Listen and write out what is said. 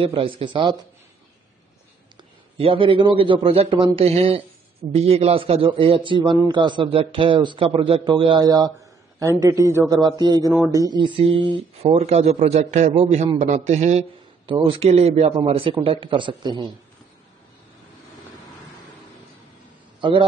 Price के साथ। या फिर इग्नू के जो प्रोजेक्ट बनते हैं, BA class का जो AHE 1 का सब्जेक्ट है उसका प्रोजेक्ट हो गया, या NTT जो करवाती है इग्नू DEC 4 का जो प्रोजेक्ट है वो भी हम बनाते हैं, तो उसके लिए भी आप हमारे से कॉन्टैक्ट कर सकते हैं। अगर।